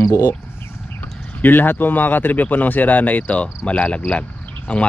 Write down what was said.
Buo. Yung lahat po mga katribya po ng sira na ito, malalaglag. Ang